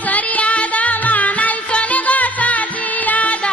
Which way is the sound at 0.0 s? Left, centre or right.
Left.